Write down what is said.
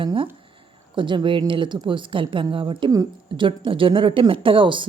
కొంచెం వేడి నీళ్ళతో పోసి కలిపాం కాబట్టి జొన్న రొట్టె మెత్తగా వస్తుంది.